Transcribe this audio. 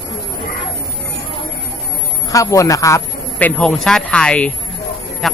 ข้างบนนะครับ เป็นธงชาติไทย